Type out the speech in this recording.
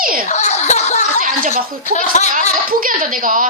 아, 앉아봐. 포기했어. 야, 내가 포기한다, 내가.